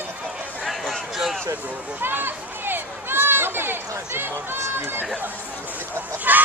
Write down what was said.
Well, Joe said to her, well, just how many times a month do you get?